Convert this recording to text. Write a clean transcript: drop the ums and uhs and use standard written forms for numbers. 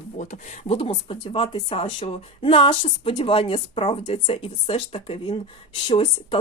Роботу. Будемо сподіватися, що наші сподівання справдяться, і все ж таки він щось.